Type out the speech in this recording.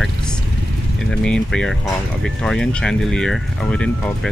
In the main prayer hall, a Victorian chandelier, a wooden pulpit,